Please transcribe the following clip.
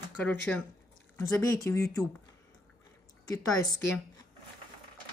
Короче, забейте в YouTube китайские.